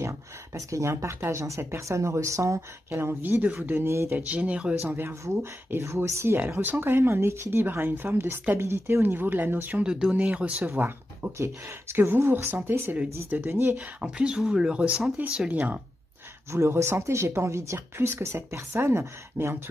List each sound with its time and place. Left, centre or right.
0.6 s speech: right
3.0 s speech: right
3.8 s speech: right
4.3 s speech: right
5.2 s speech: right
6.6 s speech: right
9.8 s speech: centre
11.3 s speech: right
13.7 s speech: centre
16.5 s speech: right
17.7 s speech: right